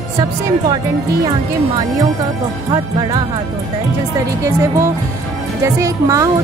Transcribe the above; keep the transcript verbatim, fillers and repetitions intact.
सबसे इम्पॉर्टेंटली यहाँ के मालियों का बहुत बड़ा हाथ होता है। जिस तरीके से वो जैसे एक माँ।